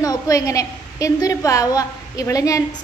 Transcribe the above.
നോക്കൂ എങ്ങനെ, എന്തൊരു പാവ ഇവളെ ഞാൻ.